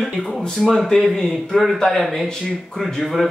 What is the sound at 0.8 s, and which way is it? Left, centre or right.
A man's voice, centre.